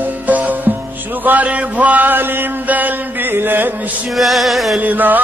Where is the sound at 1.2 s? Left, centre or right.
Right.